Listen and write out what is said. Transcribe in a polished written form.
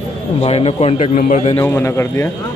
भाई ने contact number देने को मना कर दिया।